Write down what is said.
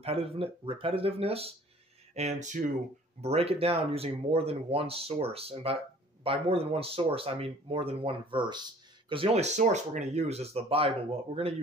repetitiveness and to break it down using more than one source. And by more than one source, I mean more than one verse. Because the only source we're going to use is the Bible. But we're going to